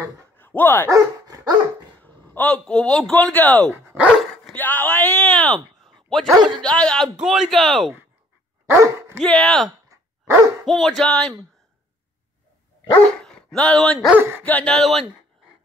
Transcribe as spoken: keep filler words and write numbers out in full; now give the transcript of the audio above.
What? Oh, well, we're going to go. Yeah, I am. What you want to, I, I'm going to go. Yeah. One more time. Another one. Got another one.